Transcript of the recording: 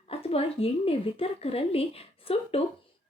ಅಥವಾ ಎಣ್ಣೆ ವಿತರಕರಲ್ಲಿ ಸುಟ್ಟು.